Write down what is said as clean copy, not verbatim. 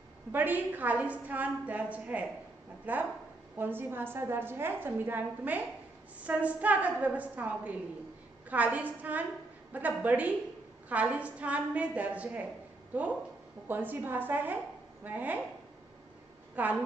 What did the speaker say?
बड़ी खाली स्थान दर्ज है, मतलब कौन सी भाषा दर्ज है संविधान में? संस्थागत व्यवस्थाओं के लिए खाली स्थान मतलब बड़ी खाली स्थान में दर्ज है, तो वो कौन सी भाषा है? वह है कानून।